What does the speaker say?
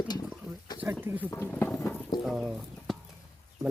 হবে, 60 থেকে 70। ও।